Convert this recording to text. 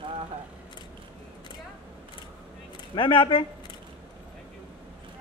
Ma'am यहाँ पे।